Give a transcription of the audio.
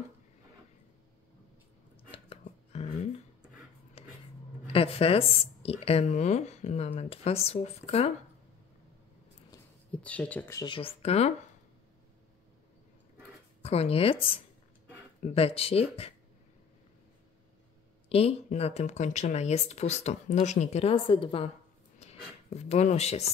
To było N. FS i EMU. Mamy dwa słówka. I trzecia krzyżówka. Koniec. Becik. I na tym kończymy. Jest pusto. Nożnik razy dwa. W bonusie.